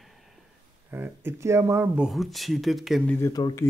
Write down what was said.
এতিয়া আমাৰ বহুত চিটেট কেণ্ডিডেটৰ কি।